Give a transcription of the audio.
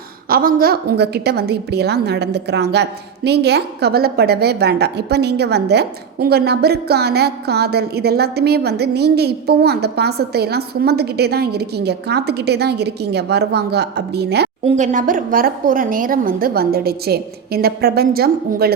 அவங்க உங்ககிட்ட வந்து இப்படியெல்லாம் நடந்துக்கிறாங்க. நீங்கள் கவலைப்படவே வேண்டாம். இப்போ நீங்கள் வந்து உங்கள் நபருக்கான காதல் இது எல்லாத்தையுமே வந்து நீங்கள் இப்போவும் அந்த பாசத்தை எல்லாம் சுமந்துக்கிட்டே தான் இருக்கீங்க, காத்துக்கிட்டே தான் இருக்கீங்க வருவாங்க அப்படின்னு. உங்கள் நபர் வரப்போகிற நேரம் வந்து வந்துடுச்சு. இந்த பிரபஞ்சம் உங்களுக்கு